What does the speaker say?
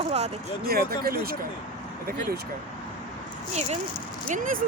Гладить. Не, это колючка. Это колючка. Ні, він не.